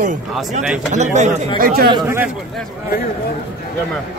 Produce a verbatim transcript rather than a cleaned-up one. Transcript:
Awesome, thank you. Hey, Chad. Yeah, man.